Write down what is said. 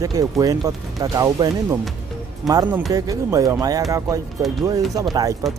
Cï ke kueen path, ka ka bɛ̈n ë nhom. Mar nhom ke Mayɔm aya ka kɔc luɔi sabotage path.